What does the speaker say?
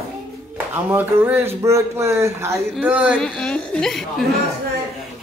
I'm Uncle Rich, Brooklyn. How you doing?